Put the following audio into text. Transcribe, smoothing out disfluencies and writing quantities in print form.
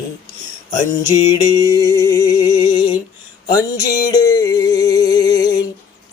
அஞ்சிடேன், அஞ்சிடேன்.